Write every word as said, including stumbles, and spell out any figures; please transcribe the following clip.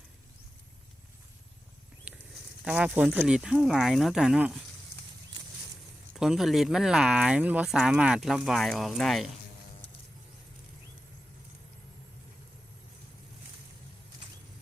แต่ว่าผลผลิตเท่าหลายเนาะจ้ะเนาะ ผลผลิตมันหลายมันบ่สามารถระบายออกได้